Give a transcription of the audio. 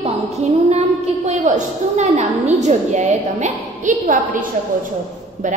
પંખીનું નામ કે કોઈ વસ્તુના નામની જગ્યાએ તમે ઈટ વાપરી શકો છો. બરાબર.